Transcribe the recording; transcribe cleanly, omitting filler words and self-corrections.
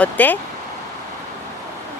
어때?